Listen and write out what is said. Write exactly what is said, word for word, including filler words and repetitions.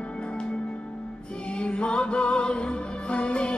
Die Modon.